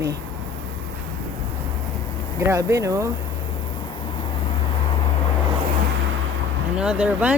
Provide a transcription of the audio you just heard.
Grabe, no? Another van.